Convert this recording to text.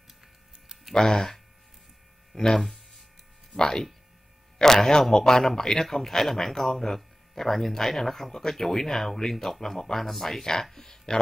3, 5, 7. Các bạn thấy không? 1, 3, 5, 7 nó không thể là mảng con được. Các bạn nhìn thấy là nó không có cái chuỗi nào liên tục là 1, 3, 5, 7 cả. Do